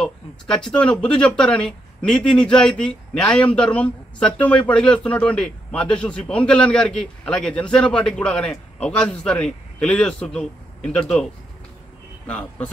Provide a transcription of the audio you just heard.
ఖచ్చితమైన బుద్ధి చెప్తారని, నీతి నిజాయితీ న్యాయం ధర్మం సత్యం వైపు అడుగులేస్తున్నటువంటి మా అధ్యక్షులు శ్రీ పవన్ కళ్యాణ్ గారికి అలాగే జనసేన పార్టీకి కూడా అవకాశం ఇస్తారని తెలియజేస్తూ ఇంతటితో నా ప్రసంగం.